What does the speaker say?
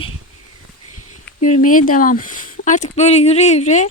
Yürümeye devam. Artık böyle yürüye yürüye.